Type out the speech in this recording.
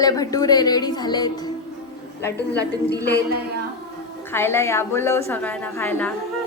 Bhature ready झालेत, लाटून लाटून दिले. खायला या, बोलव सगळ्यांना खायला.